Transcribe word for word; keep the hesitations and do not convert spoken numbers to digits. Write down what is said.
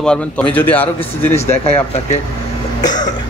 পারবেন। তো আমি যদি আরও কিছু জিনিস দেখাই আপনাকে।